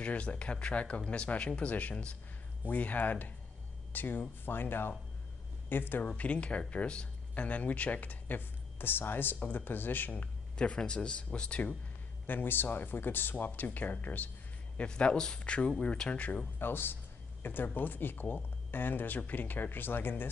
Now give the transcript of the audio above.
That kept track of mismatching positions, we had to find out if they're repeating characters, and then we checked if the size of the position differences was 2. Then we saw if we could swap two characters. If that was true, we return true. Else, if they're both equal and there's repeating characters like in this